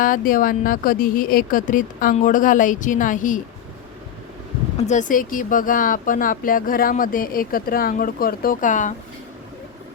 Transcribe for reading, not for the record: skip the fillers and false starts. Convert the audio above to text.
देवांना कधीही एकत्रित आंघोळ घालायची नाही. जसे की बघा, आपण आपल्या घरामध्ये एकत्र आंघोळ करतो का?